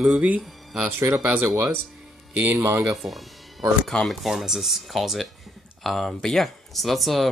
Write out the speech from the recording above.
Movie, straight up as it was, in manga form, or comic form as this calls it. But yeah, so that's a